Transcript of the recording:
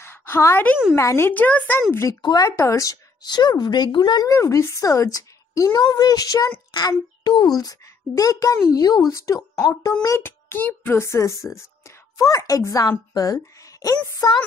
Hiring managers and recruiters should regularly research innovation and tools they can use to automate key processes. For example, in some